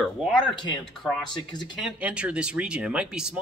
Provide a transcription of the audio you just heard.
Water can't cross it because it can't enter this region. It might be small.